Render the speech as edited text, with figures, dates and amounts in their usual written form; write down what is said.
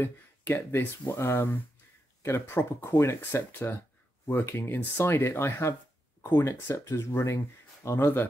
Get this, get a proper coin acceptor working inside it. I have coin acceptors running on other